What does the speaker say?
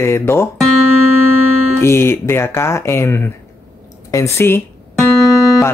Do y de acá en Si.